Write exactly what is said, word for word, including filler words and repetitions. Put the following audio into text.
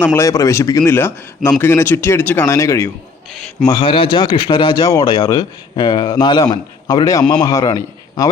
നമ്മളെ പ്രവേശിപ്പിക്കുന്നില്ല. നമുക്കിങ്ങനെ ചുറ്റിയടിച്ച് കാണാനേ കഴിയൂ. മഹാരാജ കൃഷ്ണരാജ വോഡയാർ നാലാമൻ, അവരുടെ അമ്മ മഹാറാണി. അവർ.